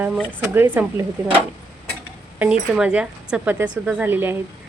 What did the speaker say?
मग सगळे संपले होते माझे. आणि इथं माझ्या चपात्यासुद्धा झालेल्या आहेत.